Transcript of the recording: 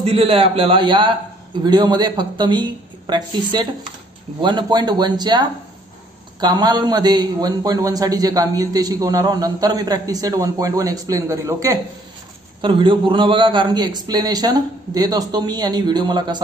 दिलेलं आहे आपल्याला. या व्हिडिओमध्ये फक्त मी प्रॅक्टिस सेट 1.1च्या कामामध्ये 1.1साठी जे काम येईल ते शिकवणार आहोत. नंतर मी practice set 1.1 explain करील. ओके, तर व्हिडिओ पूर्ण बघा, कारण की एक्सप्लेनेशन देत असतो मी आणि व्हिडिओ मला कसा.